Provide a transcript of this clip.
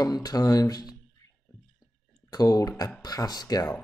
Sometimes called a Pascal.